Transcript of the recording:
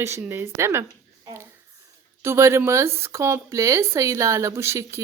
İşindeyiz, değil mi? Evet. Duvarımız komple sayılarla bu şekilde.